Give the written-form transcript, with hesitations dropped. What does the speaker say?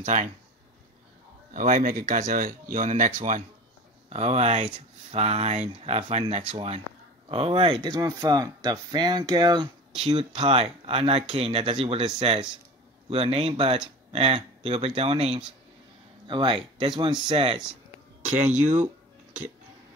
Time. Alright, Mechagodzilla, you're on the next one. Alright, fine. I'll find the next one. Alright, this one from the Fangirl Cute Pie. I'm not kidding, that's actually what it says. Real name, but people pick their own names. Alright, this one says, can you...